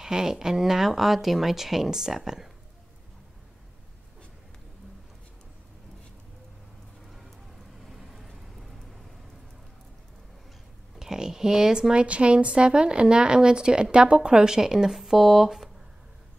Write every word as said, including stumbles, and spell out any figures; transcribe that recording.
Okay, and now I'll do my chain seven. Okay, here's my chain seven, and now I'm going to do a double crochet in the fourth.